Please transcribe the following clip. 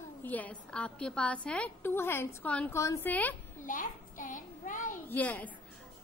Yes, आपके पास है to hands. कौन कौन से? Left and right. Yes.